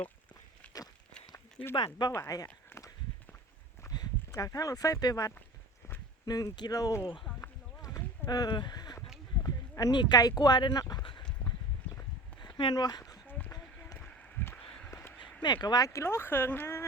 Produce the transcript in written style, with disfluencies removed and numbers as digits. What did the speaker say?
อยู่บ้านป้าหวายอ่ะ จากทางรถไฟไปวัด1 กิโล เออ อันนี้ไกลกว่าเด้อเนาะแม่นบ่แม่ก็ว่ากิโลเคิงนะ